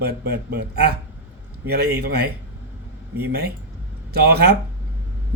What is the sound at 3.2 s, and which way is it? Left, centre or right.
Speech, right.